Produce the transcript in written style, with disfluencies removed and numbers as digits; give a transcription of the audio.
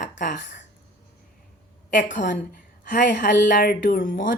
আকাশ। এখন হাই হাল্লাৰ দুৰ্মদ।